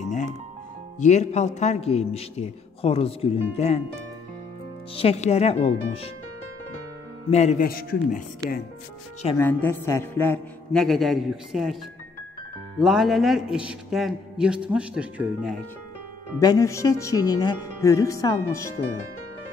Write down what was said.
Yer paltar geymişdi xoruz gülündən, çiçəklərə olmuş mərvəşgül məskən. Çəməndə sərflər nə qədər yüksək, lalələr eşqdən yırtmışdır köynək. Bənövşə çiyninə hörük salmışdı.